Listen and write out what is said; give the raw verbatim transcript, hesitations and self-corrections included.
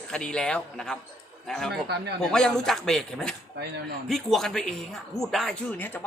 คดีแล้วนะครับนะครับผมผมก็ยังรู้จักเบรกเห็นไหม ไปแนวนอน พี่กลัวกันไปเองอะพูดได้ชื่อเนี้ยจะ